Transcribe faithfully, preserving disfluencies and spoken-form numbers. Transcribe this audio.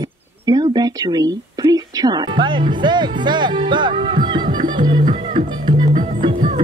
Low battery, please charge. Five, six, seven, go.